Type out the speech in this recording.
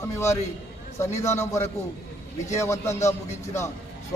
స్వామివారి సన్నిధానం వరకు విజయవంతంగా ముగించిన.